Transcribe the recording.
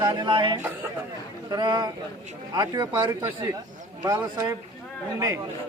आलेला आहे. तर आठवे पारितोषिक बालासाहेब मुंडे.